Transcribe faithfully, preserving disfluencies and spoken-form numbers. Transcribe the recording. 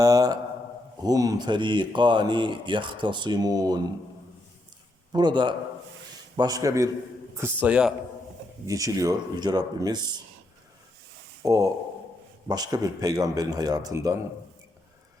Hum ferikani yahtasimun. Burada başka bir kıssaya geçiliyor Yüce Rabbimiz. O başka bir peygamberin hayatından.